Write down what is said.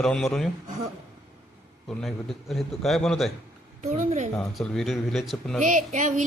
Round मारून येऊ. हो. पूर्ण विलेज. अरे, तू काय बनवत आहे? तोडून राहिलो. हां, चल, विलेजचं पुन्हा. हे या.